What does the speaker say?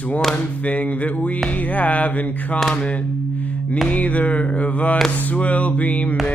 One thing that we have in common, neither of us will be.